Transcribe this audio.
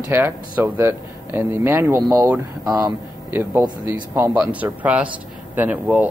Contact, so that in the manual mode, if both of these palm buttons are pressed, then it will